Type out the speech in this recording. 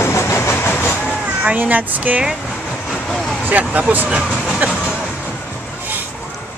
Are you not scared? Siya, tapos na.